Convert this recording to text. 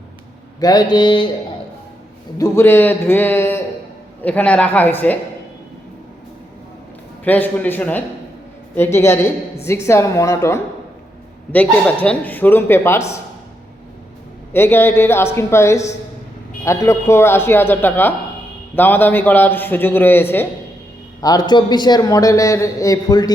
গাড়িটি দুপুরে ধুয়ে এখানে রাখা হয়েছে। ফ্রেশ কন্ডিশনের একটি গাড়ি, জিক্সার মনোটন, দেখতে পাচ্ছেন, শোরুম পেপারস। এই গাড়িটির আস্কিং প্রাইস 1,80,000 টাকা, দামাদামি করার সুযোগ রয়েছে। আর 24-এর মডেলের এই ফুলটি।